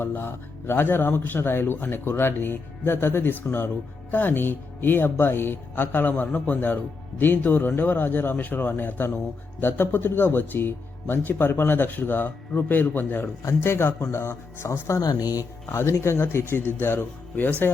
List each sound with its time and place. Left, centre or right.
0.0 s speech: left
13.6 s speech: left
15.7 s speech: left